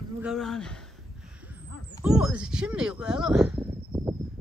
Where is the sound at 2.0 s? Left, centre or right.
Centre.